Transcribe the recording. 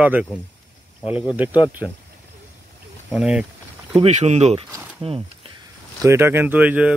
দেখুন ভালো করে দেখতে পাচ্ছেন, মানে খুবই সুন্দর। তো এটা কিন্তু এই যে